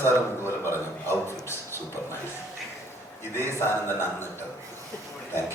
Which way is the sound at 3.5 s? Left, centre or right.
Left.